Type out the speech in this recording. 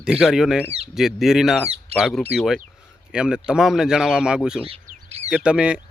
અધિકારીઓને જે દેરીના ભાગરૂપી હોય એમને તમામને જણાવવા માગું છું કે તમે.